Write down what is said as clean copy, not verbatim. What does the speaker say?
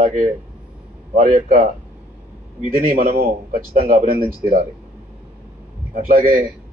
అలాగే వారి యొక్క విధిని మనము ఖచ్చితంగా అభినందించి తీరాలి. అట్లాగే.